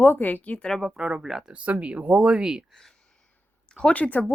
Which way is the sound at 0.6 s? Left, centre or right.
Centre.